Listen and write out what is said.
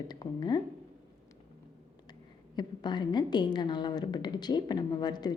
எடுத்துக்கோங்க. இப்போ பாருங்கள், தேங்காய் நல்லா வறுபட்டுடுச்சு. இப்போ நம்ம வறுத்து.